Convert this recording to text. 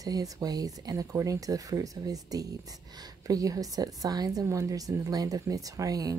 To his ways and according to the fruits of his deeds. For you have set signs and wonders in the land of Mitsrayim,